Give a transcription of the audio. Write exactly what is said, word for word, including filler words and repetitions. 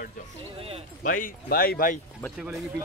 भाई भाई भाई बच्चे को लेके पीछे।